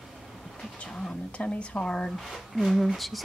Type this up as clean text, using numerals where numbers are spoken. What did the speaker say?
Good job. The tummy's hard. Mm-hmm. She's